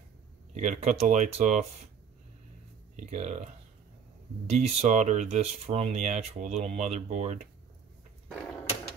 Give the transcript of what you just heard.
You got to cut the lights off. You got to desolder this from the actual little motherboard.